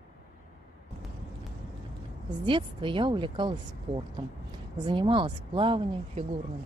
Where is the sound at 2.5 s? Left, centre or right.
Centre.